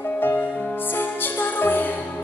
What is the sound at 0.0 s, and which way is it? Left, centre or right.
Music, left.